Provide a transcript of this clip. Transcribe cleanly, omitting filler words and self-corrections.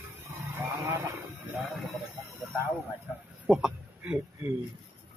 Jangan lah, udah tahu ngaco. Wah.